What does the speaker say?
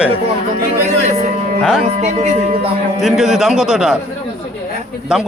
হ্যাঁ, 3 কেজি। দাম কত এটার? দাম?